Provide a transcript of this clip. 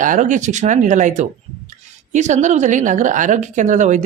ಆರೋಗ್ಯ ಶಿಕ್ಷಣ ನೀಡಲಾಯಿತು. ಈ ಸಂದರ್ಭದಲ್ಲಿ ನಗರ ಆರೋಗ್ಯ ಕೇಂದ್ರದ ವೈದ್ಯ.